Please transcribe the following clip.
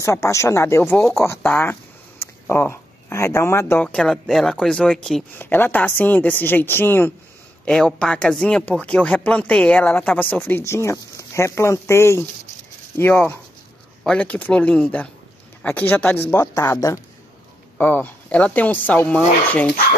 Sou apaixonada. Eu vou cortar, ó. Ai, dá uma dó que ela coisou aqui. Ela tá assim, desse jeitinho, opacazinha, porque eu replantei ela. Ela tava sofridinha. Replantei. E, ó, olha que flor linda. Aqui já tá desbotada. Ó, ela tem um salmão, gente.